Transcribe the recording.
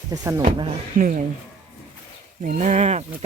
จะสนุกนะคะ เหนื่อย เหนื่อยมากใน